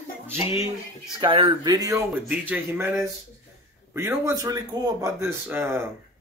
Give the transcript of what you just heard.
Gskyer video with DJ Jimenez. But you know what's really cool about this?